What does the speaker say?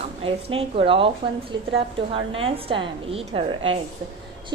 A snake would often slither up to her nest and eat her eggs. She